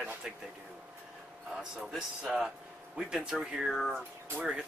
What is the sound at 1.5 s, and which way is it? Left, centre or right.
Speech, centre.